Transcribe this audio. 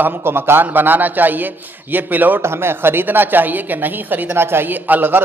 हमको मकान बनाना चाहिए, ये प्लॉट हमें ख़रीदना चाहिए कि नहीं ख़रीदना चाहिए। अलगर्ज़।